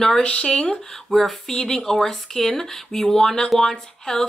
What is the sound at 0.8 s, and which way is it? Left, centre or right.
Speech, centre.